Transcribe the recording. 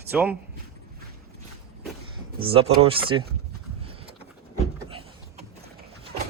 В цьому Запорожці.